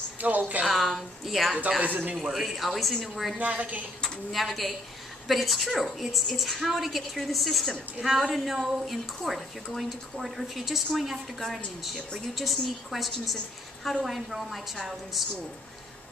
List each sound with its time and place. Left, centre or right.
0.2 s a woman's voice: right
0.7 s speech: centre
1.8 s a woman's voice: right
2.1 s speech: centre
3.3 s a woman's voice: right
4.3 s speech: centre